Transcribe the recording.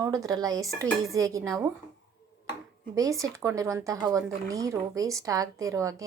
ನೋಡಿದ್ರಲ್ಲ ಎಷ್ಟು ಈಸಿಯಾಗಿ ನಾವು ಬೇಯಿಸಿಟ್ಕೊಂಡಿರುವಂತಹ ಒಂದು ನೀರು ವೇಸ್ಟ್ ಆಗದೆ ಇರೋ ಹಾಗೆ.